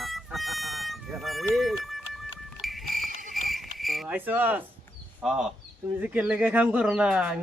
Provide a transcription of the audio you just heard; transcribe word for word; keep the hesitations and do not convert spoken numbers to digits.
আইসস। হ্যাঁ। তুমি যে কেলে কাম করো না।